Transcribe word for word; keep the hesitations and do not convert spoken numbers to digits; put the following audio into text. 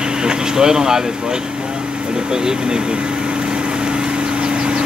Durch die steuern alles, weißt du, weil du keine Ebene kriegst.